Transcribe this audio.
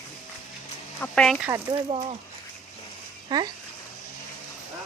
เอาแปรงขัดด้วยบอ ฮะ